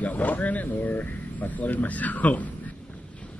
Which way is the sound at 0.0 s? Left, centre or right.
Left.